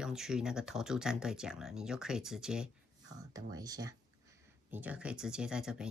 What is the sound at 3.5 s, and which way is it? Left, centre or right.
Speech, centre.